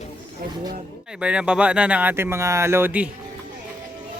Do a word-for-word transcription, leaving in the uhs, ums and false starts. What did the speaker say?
Ay, baba na ng ating mga lodi.